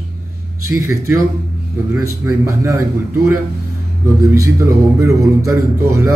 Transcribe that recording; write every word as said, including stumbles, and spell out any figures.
Sin gestión, donde no, es, no hay más nada en cultura, donde visito a los bomberos voluntarios en todos lados.